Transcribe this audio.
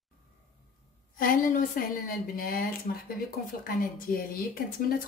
أهلا وسهلا البنات، مرحبا بكم في القناة ديالي. كنتمنى.